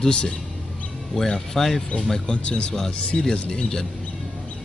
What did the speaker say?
Duce, where five of my constituents were seriously injured.